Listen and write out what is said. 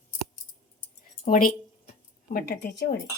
वडे, बटाट्याचे वडे.